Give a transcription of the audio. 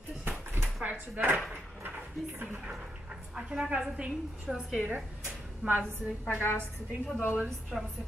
Parte da piscina. Aqui na casa tem churrasqueira, mas você tem que pagar acho que 70 dólares pra você.